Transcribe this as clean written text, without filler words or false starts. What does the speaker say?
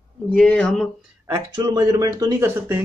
ये हम actual measurement तो नहीं कर सकते।